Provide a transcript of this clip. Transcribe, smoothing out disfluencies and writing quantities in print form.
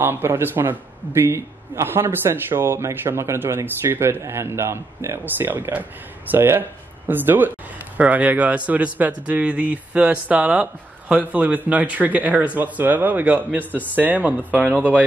But I just want to be 100% sure, make sure I'm not going to do anything stupid, and yeah, we'll see how we go. So yeah, let's do it. All right, yeah guys, so we're just about to do the first startup, hopefully with no trigger errors whatsoever. We got Mr. Sam on the phone all the way